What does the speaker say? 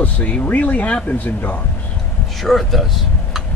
Really happens in dogs. Sure it does.